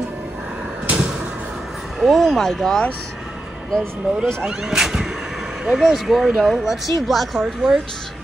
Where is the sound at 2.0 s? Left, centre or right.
Centre.